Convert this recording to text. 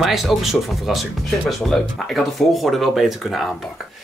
Mij is het ook een soort van verrassing. Op zich best wel leuk. Maar ik had de volgorde wel beter kunnen aanpakken.